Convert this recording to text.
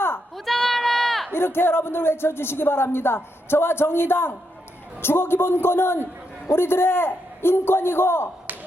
보장하라! 이렇게 여러분들 외쳐주시기 바랍니다. 저와 정의당 주거기본권은 우리들의 인권이고.